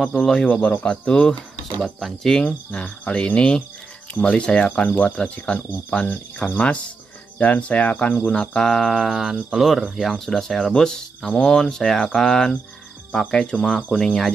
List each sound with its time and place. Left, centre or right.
0.0 s speech: centre
0.4 s speech: left
1.8 s speech: centre
2.4 s speech: centre